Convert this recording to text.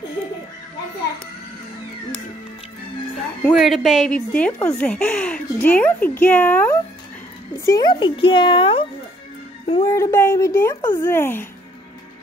Where the baby dimples at? There they go. There they go. Where the baby dimples at?